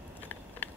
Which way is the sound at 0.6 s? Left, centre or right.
Left.